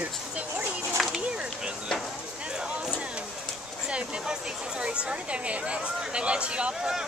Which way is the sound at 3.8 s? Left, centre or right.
Right.